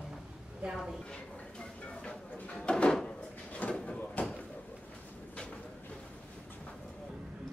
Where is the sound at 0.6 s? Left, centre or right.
Right.